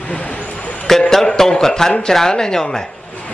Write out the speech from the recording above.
គិតទៅទោសកឋិនច្រើនណាញោម។